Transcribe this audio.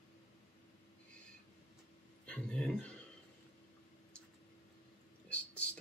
And then just